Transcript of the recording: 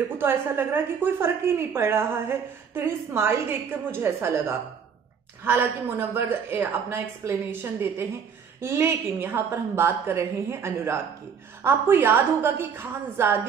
को तो ऐसा लग रहा है कि कोई फर्क ही नहीं पड़ रहा है, तेरी स्माइल देखकर मुझे ऐसा लगा। हालांकि मुनव्वर अपना एक्सप्लेनेशन देते हैं, लेकिन यहाँ पर हम बात कर रहे हैं अनुराग की। आपको याद होगा कि खानजादी।